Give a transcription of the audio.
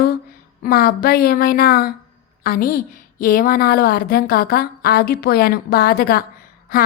మా అబ్బాయి ఏమైనా అని ఏమనాలో అర్థం కాక ఆగిపోయాను బాధగా.